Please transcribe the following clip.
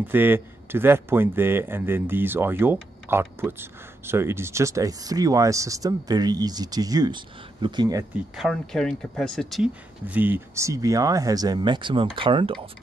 There to that point there, and then these are your outputs. So it is just a 3-wire system, very easy to use. Looking at the current carrying capacity, the CBI has a maximum current of